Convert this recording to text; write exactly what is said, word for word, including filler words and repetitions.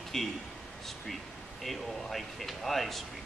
Street, A O I K I Street.